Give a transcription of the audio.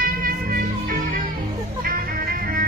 (no speech)